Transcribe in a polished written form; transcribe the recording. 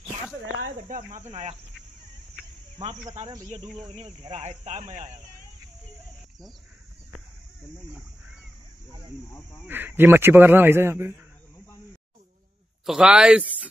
वहाँ पे गहरा है गड्ढा, वहाँ पे नहाया, वहाँ पे बता रहे हैं भैया डूबो नहीं, बस गहरा है, इतना मजा आया। ये मच्छी पकड़ रहा है भाई साहब यहाँ पे। तो गाइस।